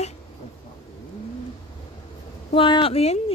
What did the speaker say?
Why aren't they in?